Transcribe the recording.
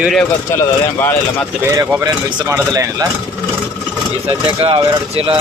Urea ಗೊತ್ತಲ್ಲ, ಅದೇನು ಭಾಳ ಇಲ್ಲ. ಮತ್ತು ಬೇರೆ ಗೊಬ್ಬರ ಏನು ಮಿಕ್ಸ್ ಮಾಡೋದಿಲ್ಲ, ಏನಿಲ್ಲ. ಈ ಸದ್ಯಕ್ಕೆ ಅವೆರಡು ಚೀಲ.